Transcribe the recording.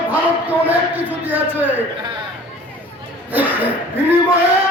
ভারতকে অনেক কিছু দিয়েছে, বিনিময়ে।